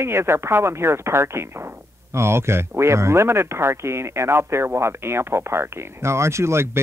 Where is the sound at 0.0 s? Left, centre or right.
Right.